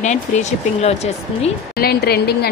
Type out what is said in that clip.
Free షిప్పింగ్లో వచ్చేస్తుంది. Online trending.